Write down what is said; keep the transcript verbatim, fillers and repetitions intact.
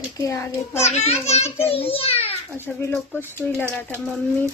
के आगे पारसनगर से चलने और सभी लोग को सुई लगा था, मम्मी।